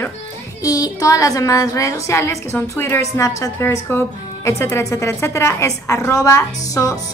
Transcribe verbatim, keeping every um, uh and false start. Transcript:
Y todas las demás redes sociales, que son Twitter, Snapchat, Periscope, etcétera, etcétera, etcétera, es arroba so.